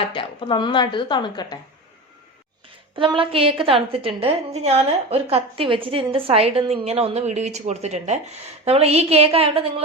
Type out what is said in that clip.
ആവും. അപ്പോൾ നന്നായിട്ട് ഇത് തണുക്കട്ടെ. അപ്പോൾ നമ്മൾ ആ കേക്ക് തണുത്തിട്ടുണ്ട്. എന്നിട്ട് ഞാൻ ഒരു കത്തി വെച്ചിട്ട് ഇതിന്റെ സൈഡിൽ നിന്ന് ഇങ്ങനെ ഒന്ന് വിടുവിച്ച് കൊടുത്തിട്ടുണ്ട്. നമ്മൾ ഈ കേക്ക് ആയതുകൊണ്ട് നിങ്ങൾ